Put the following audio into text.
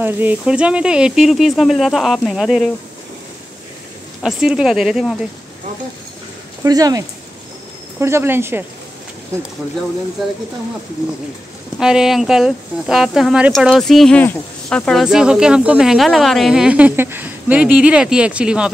अरे खुर्जा में तो 80 रुपीज़ का मिल रहा था, आप महंगा दे रहे हो। 80 रुपये का दे रहे थे वहाँ पे खुर्जा में, खुर्जा बुलंदशहर। खुर्जा बुलंदशहर कितना हुआ? अरे अंकल तो आप तो हमारे पड़ोसी हैं और पड़ोसी होके हमको महंगा लगा रहे हैं। मेरी दीदी रहती है एक्चुअली वहाँ पे।